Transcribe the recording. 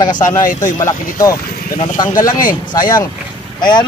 Sana ito, yung malaki nito. Pero natanggal lang eh, sayang. Kaya.